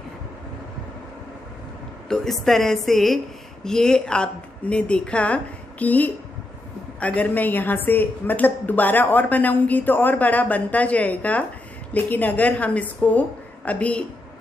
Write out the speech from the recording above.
तो इस तरह से ये आपने देखा कि अगर मैं यहाँ से मतलब दोबारा और बनाऊंगी तो और बड़ा बनता जाएगा, लेकिन अगर हम इसको अभी।